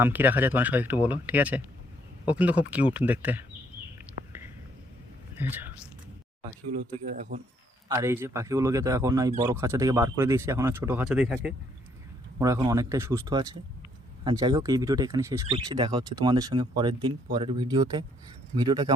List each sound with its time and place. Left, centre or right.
0.0 s speech: centre
4.3 s whispering: centre
5.4 s speech: centre
7.1 s speech: right
7.9 s speech: centre